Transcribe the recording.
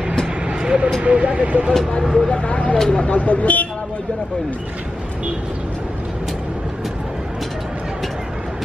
मोजा के चक्कर में मोजा कहां से कल तबीयत खराब हो ना कोई।